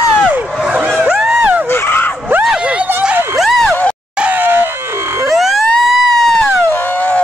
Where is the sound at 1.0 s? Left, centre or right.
Centre.